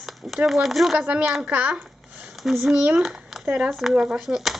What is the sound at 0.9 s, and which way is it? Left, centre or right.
Speech, right.